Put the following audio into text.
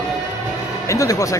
¿En dónde jugás?